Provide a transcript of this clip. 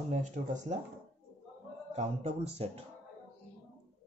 Next ଗୋଟେ ଆସିଲା କାଉଣ୍ଟେବୁଲ୍ set.